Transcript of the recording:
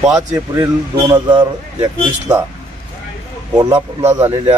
5 April 2021ला कोल्हापूरला झालेल्या.